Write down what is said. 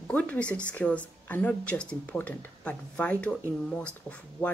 Good research skills are not just important, but vital in most of what